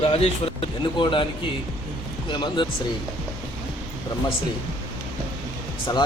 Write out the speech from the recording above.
రాజేశ్వర ఎన్నుకోవడానికి మేమందరం శ్రీ బ్రహ్మశ్రీ.